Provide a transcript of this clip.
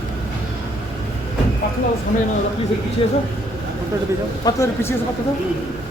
পার্থদা, সামনে প্লিজ, পিছিয়ে এসো। পার্থদা, পিছিয়ে এসো। পার্থদা।